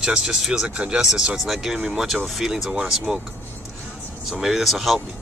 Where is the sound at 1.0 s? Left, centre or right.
Centre.